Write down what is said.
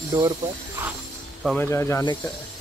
Door पर, तो हमें जो है जाने का।